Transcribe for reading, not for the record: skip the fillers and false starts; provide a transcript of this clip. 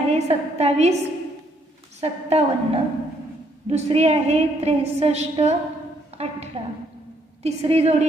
आहे 27 57, दुसरी आहे 63 18, तिसरी जोडी.